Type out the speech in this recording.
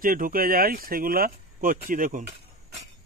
ঢুকে যায় সেগুলা করছি। দেখুন।